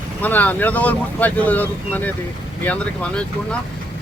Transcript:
మన నిడదవోలు మున్సిపాలిటీలో జరుగుతుందనేది మీ అందరికీ మనవించుకుంటున్నాం.